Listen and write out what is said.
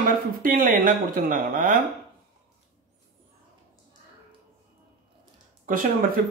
number 15ல் என்ன கொடுத்துருந்தாங்கன்னா, question number